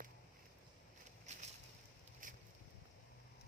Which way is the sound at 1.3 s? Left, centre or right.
Right.